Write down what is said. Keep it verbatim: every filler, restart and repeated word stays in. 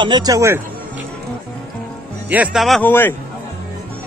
La mecha, güey. Ya está abajo, güey.